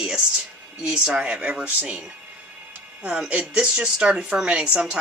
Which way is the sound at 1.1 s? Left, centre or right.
Right.